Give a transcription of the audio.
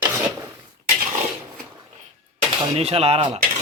10 నిమిషాలు ఆరాల.